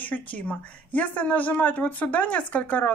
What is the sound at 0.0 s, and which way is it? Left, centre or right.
Speech, left.